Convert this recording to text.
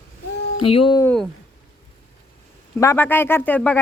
यो बाबा काय करतात बघा.